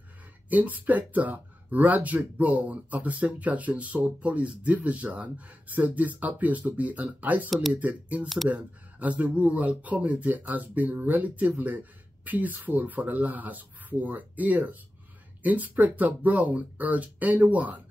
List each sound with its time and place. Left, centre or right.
0.5 s speech: right
7.4 s speech: centre
7.8 s speech: centre